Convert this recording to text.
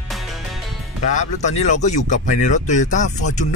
ครับ และตอนนี้เราก็อยู่กับภายในรถ Toyota Fortuner.